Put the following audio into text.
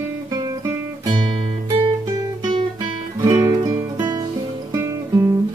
(no speech)